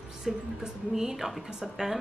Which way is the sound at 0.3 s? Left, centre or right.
Centre.